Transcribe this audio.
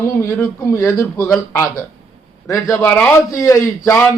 இருக்கும் எதிர்ப்புகள் ஆக. ரிஷபராசியை சார்ந்த.